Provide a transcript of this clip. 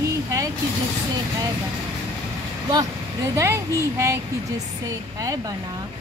ही है कि जिससे है बना, वह हृदय ही है कि जिससे है बना।